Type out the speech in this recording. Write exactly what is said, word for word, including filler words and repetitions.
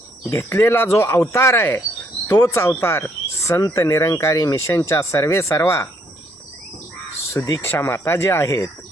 घेतलेला जो अवतार आहे, तोच अवतार संत निरंकारी मिशनच्या सर्वे सर्वा सुदीक्षा माताजी आहेत.